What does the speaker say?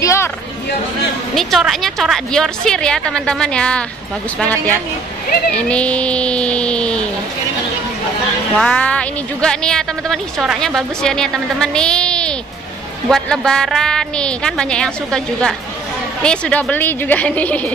Dior. Ini coraknya corak Dior sir ya teman-teman ya. Bagus banget ya. Ini. Wah, ini juga nih ya teman-teman. Ih, coraknya bagus ya nih ya teman-teman nih. Buat lebaran nih, kan banyak yang suka juga. Nih sudah beli juga ini.